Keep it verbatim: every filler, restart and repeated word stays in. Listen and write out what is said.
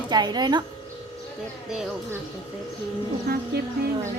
ใจเลยเนาะ เจ็บเด้อกหักก็เจ็บแฮง อกหักเจ็บแฮงนั่นแหละ.